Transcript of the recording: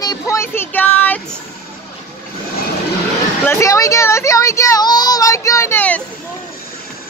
Many points he got. Let's see how we get. Let's see how we get. Oh my goodness.